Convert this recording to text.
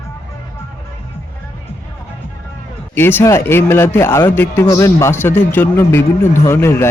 এছাড়া এই মেলাতে আরো দেখতে পাবেন বাচ্চাদের জন্য বিভিন্ন ধরনের।